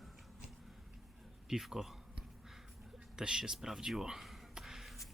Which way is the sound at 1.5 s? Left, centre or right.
Centre.